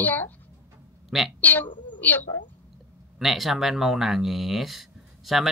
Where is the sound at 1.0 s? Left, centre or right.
Centre.